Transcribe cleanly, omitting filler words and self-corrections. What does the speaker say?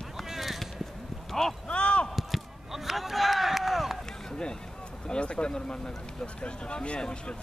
No wiem. To nie jest taka normalna googlowska, że tam się wszystko wyświetla.